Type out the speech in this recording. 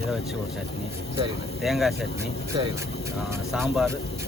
இதை வச்சு ஒரு சட்னி. சரிண்ணே. தேங்காய் சட்னி. சரிண்ணே. சாம்பார்.